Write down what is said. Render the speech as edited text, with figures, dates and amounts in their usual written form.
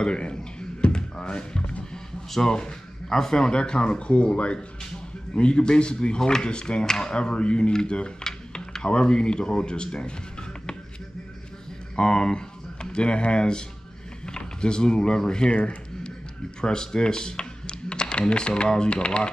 Other end. All right. So I found that kind of cool. Like, I mean, you could basically hold this thing however you need to hold this thing. Then it has this little lever here. You press this, and this allows you to lock.